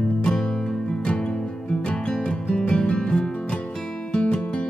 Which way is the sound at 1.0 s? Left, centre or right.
Left.